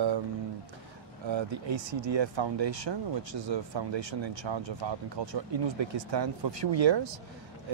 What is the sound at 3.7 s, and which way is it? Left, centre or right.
Speech, right.